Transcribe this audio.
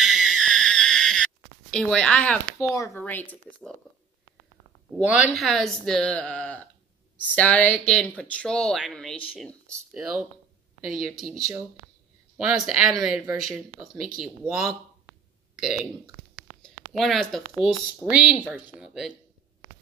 Anyway, I have four variants of this logo. One has the Static and Patrol animation still in your TV show. One has the animated version of Mickey walking. One has the full screen version of it.